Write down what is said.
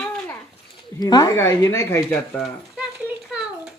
ही नाही काय, ही नाही खायची आता. चकली खाऊ.